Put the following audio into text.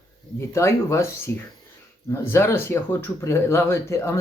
Вітаю вас всіх. Зараз я хочу прилагодити.